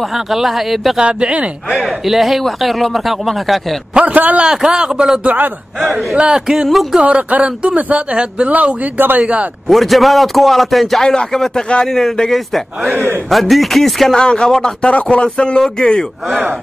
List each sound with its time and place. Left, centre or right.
0.1 s speech: centre
0.9 s speech: centre
1.7 s speech: centre
4.0 s speech: right
4.5 s a man's voice: centre
5.2 s speech: right
5.8 s speech: centre
6.1 s speech: right
6.4 s a man's voice: centre
7.0 s speech: right
8.5 s speech: right
9.2 s speech: right
9.7 s speech: centre
14.2 s speech: centre